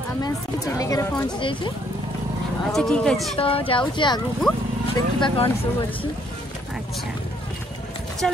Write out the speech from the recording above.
ଆମେ ଆସିକି ଚିଲିକାରେ ପହଞ୍ଚି ଯାଇଛେ। ଆଚ୍ଛା, ଠିକ୍ ଅଛି। ତ ଯାଉଛେ ଆଗକୁ, ଦେଖିବା କ'ଣ ସବୁ ଅଛି। ଆଚ୍ଛା।